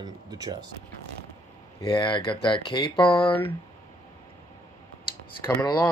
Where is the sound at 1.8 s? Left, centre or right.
Centre.